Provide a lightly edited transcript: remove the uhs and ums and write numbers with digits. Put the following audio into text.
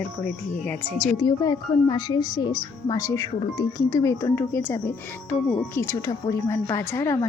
করে দিয়ে গেছে। যদিও বা এখন মাসের শেষ, মাসের শুরুতেই কিন্তু বেতন ঢুকে যাবে, তবুও কিছুটা পরিমাণ বাজার আমার।